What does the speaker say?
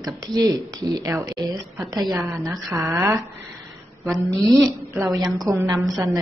กับที่ TLS พัทยานะคะ วันนี้เรายังคงนำเสน